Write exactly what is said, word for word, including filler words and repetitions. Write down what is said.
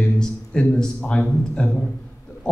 In this island ever.